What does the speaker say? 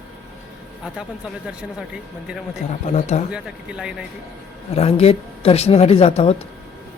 आता आपण चाललो दर्शनासाठी मंदिरामध्ये. तर आपण आता बघूया आता किती लाईन आहे ती. रांगेत दर्शनासाठी जात आहोत.